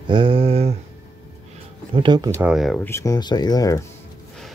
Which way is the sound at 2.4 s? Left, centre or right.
Centre.